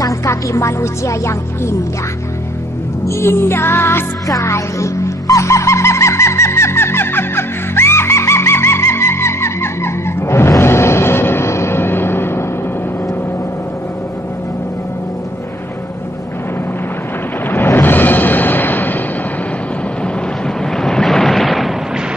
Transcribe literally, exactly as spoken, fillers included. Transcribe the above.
Kaki manusia yang indah. Indah sekali.